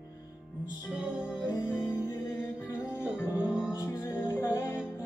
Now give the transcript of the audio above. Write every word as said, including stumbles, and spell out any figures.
无所谓也渴望却害怕。